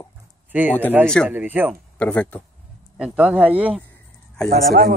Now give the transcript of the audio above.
Sí, o televisión. Radio y televisión. Perfecto. Entonces allí, allá se ven.